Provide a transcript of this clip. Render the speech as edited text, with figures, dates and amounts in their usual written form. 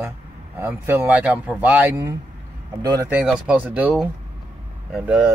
I'm feeling like I'm providing. I'm doing the things I'm supposed to do. And